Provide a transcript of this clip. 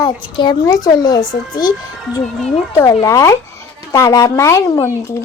আজকে আমরা চলে এসেছি জুগনুতলার তারা মায়ের মন্দির।